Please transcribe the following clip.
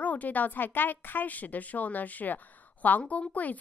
肉这道菜该开始的时候呢，是皇宫贵族。